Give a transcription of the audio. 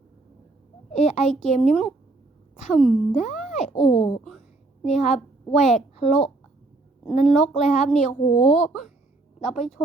AI เกมนี้มัน ทำได้ โอ้ นี่ครับแหวกทะลุ นรกเลยครับ นี่โอ้โห เราไปช